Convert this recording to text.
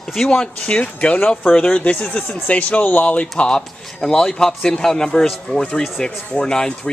If you want cute, go no further. This is the Sunsational Lollipop, and Lollipop's impound number is 436-4934.